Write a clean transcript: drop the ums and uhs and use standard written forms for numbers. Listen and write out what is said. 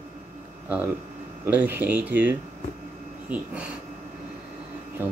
Lotus A2 heat.